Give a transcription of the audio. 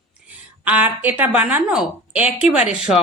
আর এটা বানানো একেবারে সহজ।